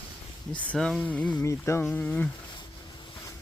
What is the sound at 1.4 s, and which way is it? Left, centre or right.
Speech, left.